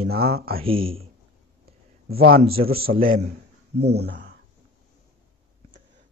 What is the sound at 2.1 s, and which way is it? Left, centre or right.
Speech, right.